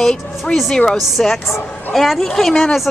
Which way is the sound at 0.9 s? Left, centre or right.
Centre.